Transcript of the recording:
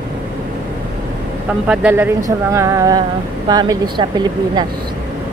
Pampadala rin sa mga family sa Pilipinas.